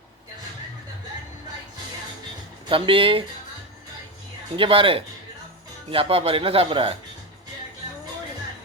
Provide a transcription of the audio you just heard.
தம்பி இங்கே பாரு, இங்கே அப்பா பாரு, என்ன சாப்பிட்ற?